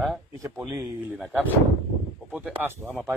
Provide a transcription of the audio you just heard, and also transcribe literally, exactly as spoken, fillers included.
Είχε πολύ ύλη να κάψει, οπότε άστο, άμα πάει.